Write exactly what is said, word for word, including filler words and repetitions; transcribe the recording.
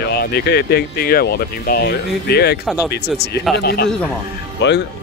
有啊，你可以订订阅我的频道，你你也看到你自己。你的名字是什么？文。